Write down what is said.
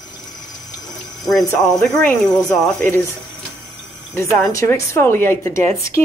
Rinse all the granules off. It is designed to exfoliate the dead skin.